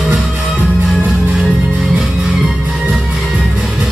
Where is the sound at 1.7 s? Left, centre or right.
Centre.